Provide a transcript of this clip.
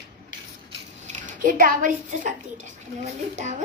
ये टावर इससे साथ ही टेस्ट करने वाली टावर।